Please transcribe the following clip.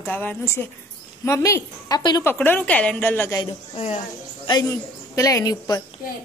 લગાવવાનું છે. મમ્મી, આ પેલું પકડોનું કેલેન્ડર લગાવી દો અહીં પેલા એની ઉપર.